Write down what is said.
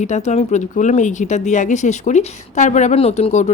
ঘিটা তো আমি প্রদীপকে বললাম এই ঘিটা দিয়ে আগে শেষ করি, তারপরে আবার নতুন কৌটো।